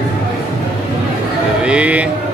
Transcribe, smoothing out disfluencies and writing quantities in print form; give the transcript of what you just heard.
Diri.